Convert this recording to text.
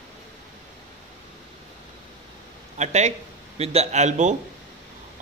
Attack with the elbow.